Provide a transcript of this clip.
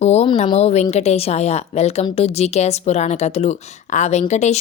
Om Namo Venkatesaya. Welcome to GKS పురాణ కథలు. ఆ.